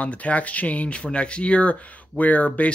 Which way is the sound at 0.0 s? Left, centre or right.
Left.